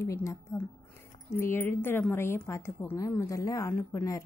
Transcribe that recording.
விண்ணப்பம். இந்த எழுதுகிற முறையை பார்த்துக்கோங்க. முதல்ல அனுப்புனர்.